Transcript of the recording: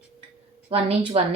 1 inch 1.